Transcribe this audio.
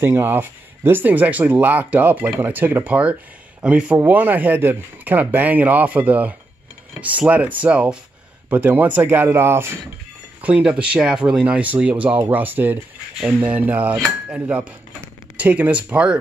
Thing off. This thing was actually locked up, like when I took it apart. I mean, for one, I had to kind of bang it off of the sled itself. But then once I got it off, cleaned up the shaft really nicely. It was all rusted. And then ended up taking this apart.